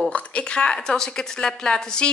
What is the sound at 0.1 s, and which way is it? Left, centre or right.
A woman's voice, left.